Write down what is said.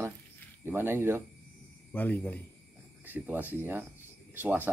Di mana ini, Dok? Bali, Bali. Situasinya, suasana.